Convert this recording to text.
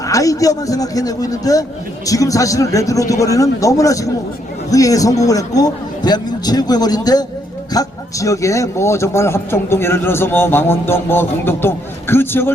아이디어만 생각해내고 있는데 지금 사실은 레드로드 거리는 너무나 지금 흥행에 성공을 했고 대한민국 최고의 거리인데 각 지역에 뭐 정말 합정동 예를 들어서 뭐 망원동 뭐 공덕동 그 지역을.